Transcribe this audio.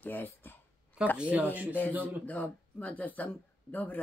Jeste. Kako si Jašo, jesi dobro? Ma da sam dobro.